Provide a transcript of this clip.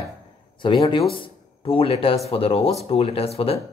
So we have to use two letters for the rows, two letters for the